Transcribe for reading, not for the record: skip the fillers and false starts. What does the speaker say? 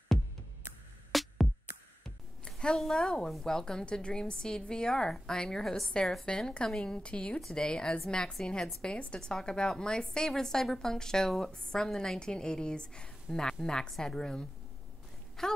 Hello and welcome to Dreamseed VR. I'm your host, Sarah Finn, coming to you today as Maxine Headspace to talk about my favorite cyberpunk show from the 1980s, Max Headroom. How